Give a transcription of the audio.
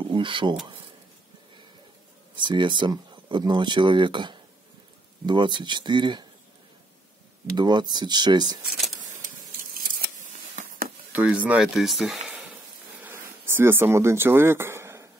Уйшов с весом одного человека. 24, 26. То есть, знаете, если с весом один человек.